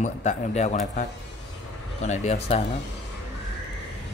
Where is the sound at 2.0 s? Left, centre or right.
Left.